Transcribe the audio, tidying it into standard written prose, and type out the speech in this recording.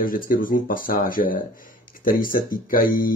Vždycky různý pasáže, které se týkají.